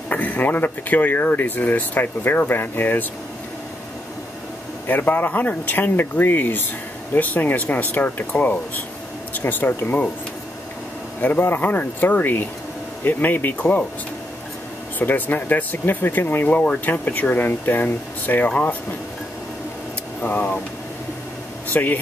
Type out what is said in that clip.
One of the peculiarities of this type of air vent is at about 110 degrees, this thing is going to start to close. It's going to start to move. At about 130, it may be closed. So that's significantly lower temperature than say a Hoffman. So you